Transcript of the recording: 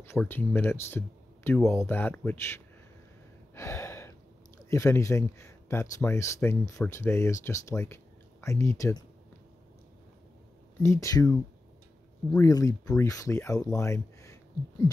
14 minutes to do all that, which, if anything, that's my thing for today, is just like I need to really briefly outline.